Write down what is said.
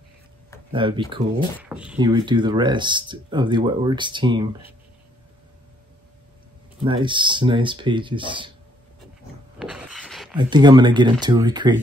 That would be cool. He would do the rest of the Wetworks team. Nice, nice pages. I think I'm gonna get him to recreate